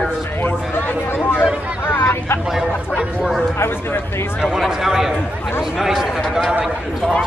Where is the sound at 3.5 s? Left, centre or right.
Left.